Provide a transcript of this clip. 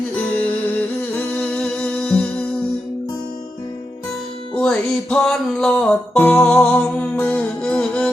อวยพรลอดปองมือ